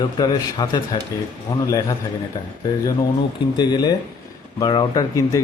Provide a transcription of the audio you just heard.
অ্যাডাপ্টারের সাথে থাকে, কখনো লেখা থাকে না এটা। তো এই জন্য অনু কিনতে গেলে বা রাউটার কিনতে।